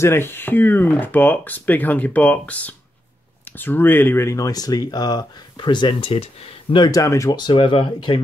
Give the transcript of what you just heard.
In a huge box, big hunky box. It's really, really nicely presented. No damage whatsoever. It came